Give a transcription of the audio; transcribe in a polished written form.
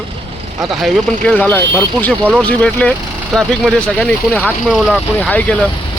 आता हायवे पण क्लिअर झाला आहे. भरपूरसे फॉलोअर्सही भेटले ट्रॅफिकमध्ये सगळ्यांनी, कोणी हात मिळवला, कोणी हाय केलं.